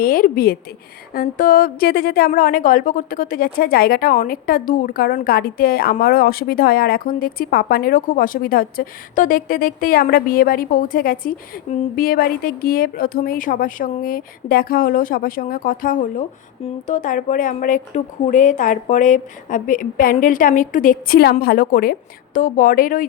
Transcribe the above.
মেয়ের বিয়েতে। তো যেতে যেতে আমরা অনেক গল্প করতে করতে যাচ্ছি, আর জায়গাটা অনেকটা দূর, কারণ গাড়িতে আমারও অসুবিধা হয়, আর এখন দেখছি পাপানেরও খুব অসুবিধা হচ্ছে। তো দেখতে দেখতেই আমরা বিয়েবাড়ি পৌঁছে গেছি। বিয়েবাড়িতে গিয়ে প্রথমেই সবার সঙ্গে দেখা হলো, সবার সঙ্গে কথা হলো। তো তারপরে আমরা একটু ঘুরে তারপরে প্যান্ডেলটা আমি একটু দেখছিলাম ভালো করে। তো বরের ওই।